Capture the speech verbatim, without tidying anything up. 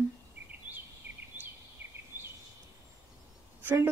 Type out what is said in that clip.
Friend.